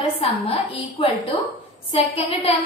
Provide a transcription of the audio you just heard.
Sum equal to second term.